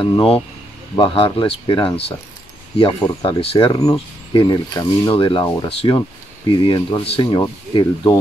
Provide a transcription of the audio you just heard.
No bajar la esperanza y a fortalecernos en el camino de la oración, pidiendo al Señor el don.